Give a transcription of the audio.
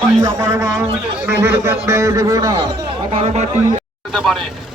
আমার মা নগরকান্দায় দেব না, আমার মাটি। পারে।